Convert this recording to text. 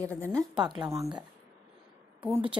செய்கிறதுன்னு பார்க்கலாம் வாங்க. பூண்டு.